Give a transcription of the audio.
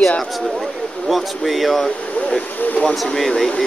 Absolutely. What we are wanting really